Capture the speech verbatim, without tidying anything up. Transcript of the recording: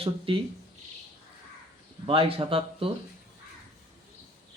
একষট্টি বাই সাতাত্তর।